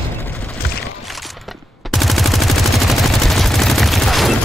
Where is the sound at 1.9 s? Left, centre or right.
Centre.